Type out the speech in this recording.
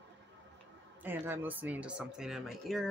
And I'm listening to something in my ear.